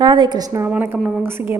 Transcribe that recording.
ராதே கிருஷ்ணா. வணக்கம். நான் உங்கள் சுகி.